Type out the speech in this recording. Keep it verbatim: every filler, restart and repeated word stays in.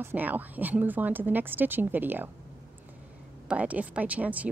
Now and move on to the next stitching video. But if by chance you